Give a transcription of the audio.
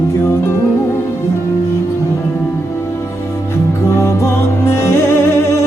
숨겨놓은 네가 한꺼번에.